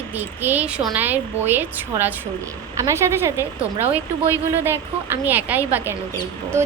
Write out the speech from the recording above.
দিকে সোনাইয়ের বইয়ের ছড়াছড়ি। আমার সাথে সাথে তোমরাও একটু বইগুলো দেখো, আমি একাই বা কেন দেখবো। তো।